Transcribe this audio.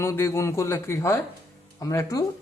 দিয়ে গুণ করলে কি হয় আমরা একটু।